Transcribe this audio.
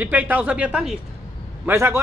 De peitar os ambientalistas. Mas agora.